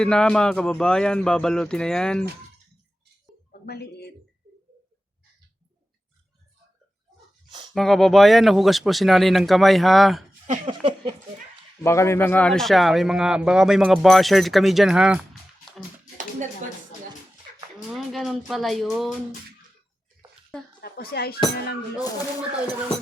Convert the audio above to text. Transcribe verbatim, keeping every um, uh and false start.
Na mga kababayan, babalutin na yan. Pag maliit. Mga kababayan, nahugas po si nanay ng kamay ha. Baka may mga ano siya, may mga baka may mga basher kami diyan ha. Hmm, ganun pala yun. Tapos iayos niyo na lang dito. O, kunin mo to, ilagay mo.